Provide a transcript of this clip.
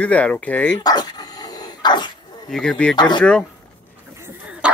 Do that, okay? You gonna be a good girl?